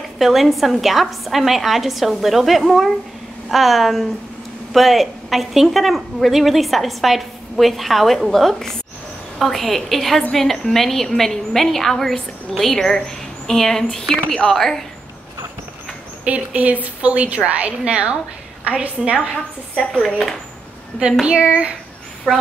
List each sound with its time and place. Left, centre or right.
0.2 s a woman's voice: centre
16.3 s a woman's voice: right
21.0 s a woman's voice: centre
22.3 s a woman's voice: centre